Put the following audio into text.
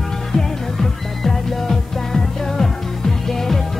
Que nos pa' atrás los antros.